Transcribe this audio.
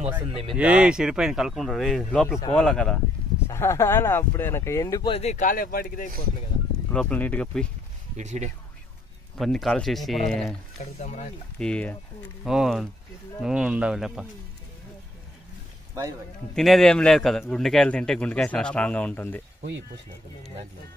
వస్తుంది. ఏ సరిపోయింది, కలుపుకుంటారు. లోపల పోవాలా కదా. చాలా అప్పుడే నాకు ఎండిపోయింది, కాలేపాటికి అయిపోతుంది కదా. లోపల నీట్గా పోయి ఇడిసిడే. కొన్ని కాల్ చేసి ఈ ఓ నువ్వు ఉండవు లేప. తినేది ఏం లేదు కదా. గుండెకాయలు తింటే గుండెకాయ చాలా స్ట్రాంగ్గా ఉంటుంది. పోయి పోసిన.